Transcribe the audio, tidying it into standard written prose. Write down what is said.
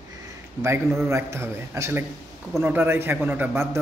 বাইগুলোরও রাখতে হবে। আসলে কোনোটা রাইখা কোনোটা বাদ।